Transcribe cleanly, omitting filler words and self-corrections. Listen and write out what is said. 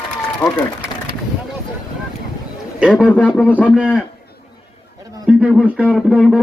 ওকে, এ পর্যায়ে আপনাদের সামনে তৃতীয় পুরস্কার বিতরণ।